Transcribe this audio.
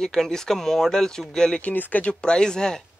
इसका मॉडल चुक गया, लेकिन इसका जो प्राइस है।